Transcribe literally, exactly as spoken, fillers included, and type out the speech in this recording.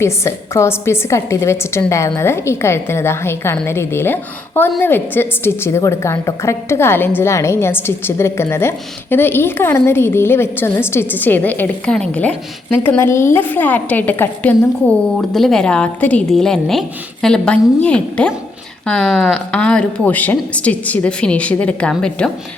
Piece cross piece cut ചെയ്ത് വെച്ചിട്ടുണ്ടായിരുന്നത് ഈ കഴുത്തിന് ഇതാ ഈ കാണുന്ന രീതിയിൽ ഒന്ന് വെച്ച് സ്റ്റിച്ച് ചെയ്ത് കൊടുക്കാം കേട്ടോ. കറക്റ്റ് കാലിഞ്ചിലാണ് ഞാൻ സ്റ്റിച്ച് ചെയ്തെടുക്കുന്നത്. ഇത് ഈ കാണുന്ന രീതിയിൽ വെച്ചൊന്ന് സ്റ്റിച്ച് ചെയ്ത് എടുക്കുകയാണെങ്കിൽ നിങ്ങൾക്ക് നല്ല ഫ്ലാറ്റായിട്ട് കട്ടിയൊന്നും കൂടുതൽ വരാത്ത രീതിയിൽ തന്നെ നല്ല ഭംഗിയായിട്ട് ആ ഒരു പോർഷൻ സ്റ്റിച്ച് ചെയ്ത് ഫിനിഷ് ചെയ്തെടുക്കാൻ പറ്റും.